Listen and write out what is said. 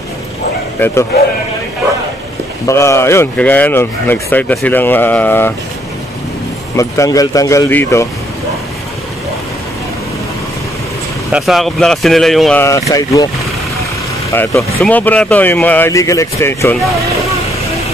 Eto. Baka, yun, kagaya nun, nag-start na silang magtanggal-tanggal dito. Nasakop na kasi nila yung sidewalk. Ito. Sumobra na to yung mga illegal extension.